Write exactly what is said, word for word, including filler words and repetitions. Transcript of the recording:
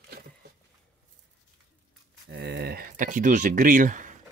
Taki duży grill.